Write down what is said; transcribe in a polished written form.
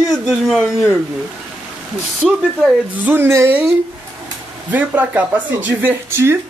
Meu amigo. Subtraídos. O Ney veio pra cá pra se divertir.